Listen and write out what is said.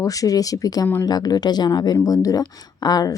অবশ্যই রেসিপি কেমন লাগলো এটা জানাবেন বন্ধুরা। আর।